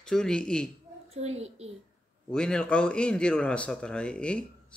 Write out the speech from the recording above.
تولي i. تولي i. وين نلقاو i نديرو لها سطر، هاي i.